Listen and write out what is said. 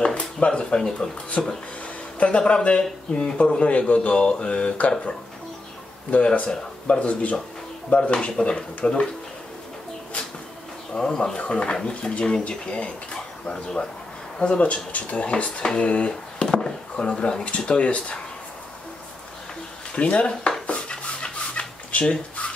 Bardzo fajny produkt, super. Tak naprawdę porównuję go do CarPro, do Erasera. Bardzo zbliżony. Bardzo mi się podoba ten produkt. O, mamy hologramiki gdzieniegdzie pięknie, bardzo ładnie. A zobaczymy, czy to jest hologramik, czy to jest cleaner, czy